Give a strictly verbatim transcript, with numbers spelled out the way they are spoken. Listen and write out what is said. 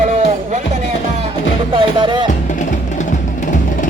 ವಂದನೆಯನ್ನ ನೀಡುತ್ತಾ ಇದ್ದಾರೆ.